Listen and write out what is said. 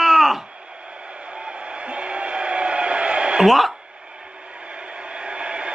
What?